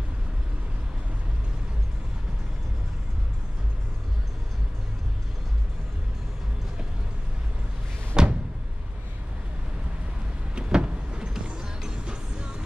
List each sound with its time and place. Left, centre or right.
8.2 s vehicle: centre
10.5 s vehicle: centre